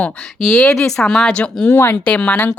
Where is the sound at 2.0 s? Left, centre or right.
Centre.